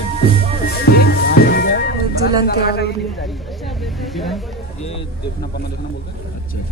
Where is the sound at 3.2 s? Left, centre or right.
Centre.